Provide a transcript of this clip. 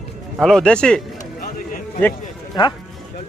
Hello देसी ये, हाँ।